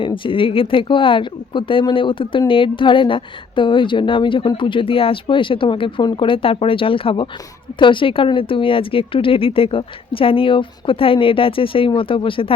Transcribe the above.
জেগে থেকো। আর কোথায় মানে ওতে তো নেট ধরে না, তো ওই জন্য আমি যখন পুজো দিয়ে আসবো এসে তোমাকে ফোন করে তারপরে জল খাবো। তো সেই কারণে তুমি আজকে একটু রেডি থেকো, জানিও কোথায় নেট আছে সেই মতো বসে থাক।